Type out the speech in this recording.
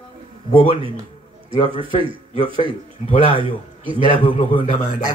Bw'oba onnemye. You have failed. You have failed. Mpolaayo. Njala kulonda manda.